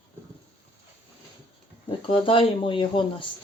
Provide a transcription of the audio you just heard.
Викладаємо його на стіл.